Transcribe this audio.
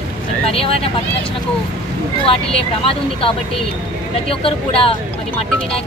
మరి పర్యావరణ పరిరక్షణకు ముప్పు వాటిల్లే ప్రమాదం ఉంది కాబట్టి ప్రతి ఒక్కరు కూడా మరి మట్టి వినాయక.